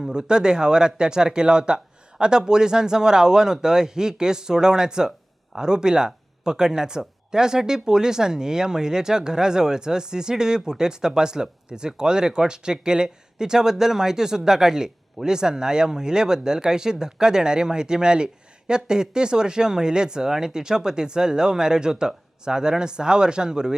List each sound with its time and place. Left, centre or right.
0.0 s speech: centre